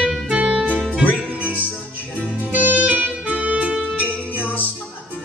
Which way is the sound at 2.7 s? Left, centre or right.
Right.